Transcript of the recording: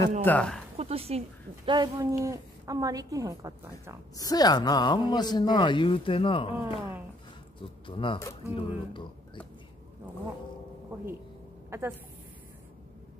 やった。今年ライブにあんまり行けへんかったんちゃう？せやな、あんましな、言うてな。ちょっとな、いろいろと。はい。どうも、コーヒー。あざっす。